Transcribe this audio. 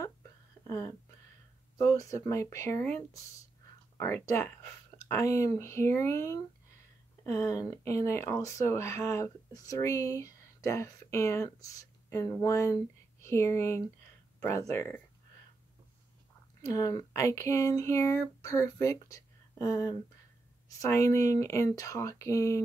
Both of my parents are deaf. I am hearing, and I also have 3 deaf aunts and 1 hearing brother. I can hear perfect signing and talking.